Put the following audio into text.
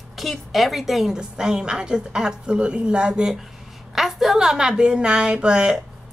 Keeps everything the same. I just absolutely love it. I still love my Ben Nye, but